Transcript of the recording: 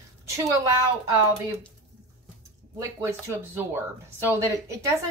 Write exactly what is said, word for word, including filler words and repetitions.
to allow uh, the liquids to absorb so that it, it doesn't.